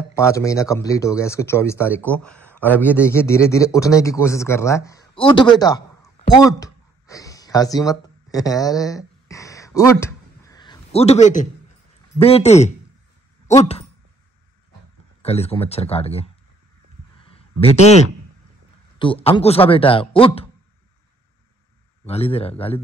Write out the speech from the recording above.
5 महीना कंप्लीट हो गया इसको 24 तारीख को। और अब ये देखिए धीरे धीरे उठने की कोशिश कर रहा है। उठ बेटा उठ, हंसी मत, अरे उठ उठ बेटे, बेटे उठ। कल इसको मच्छर काट गए। बेटे तू अंकुश का बेटा है, उठ। गाली दे रहा है, गाली।